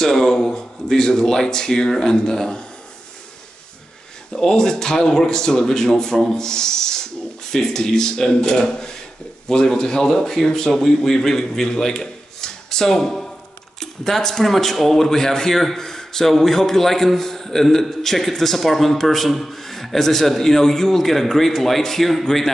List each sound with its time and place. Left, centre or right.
0.0 s speech: centre
4.3 s a man's voice: centre
11.9 s a sound: centre
13.7 s a man's voice: centre